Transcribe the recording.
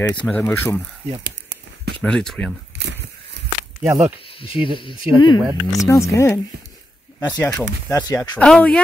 Yeah, it smells like mushroom. Yep. Smell it, Ryan. Yeah, look. You see like the web? Smells good. That's the actual. Oh, fungus.